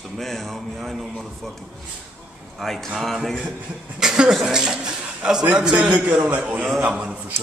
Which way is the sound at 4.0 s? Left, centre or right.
Centre.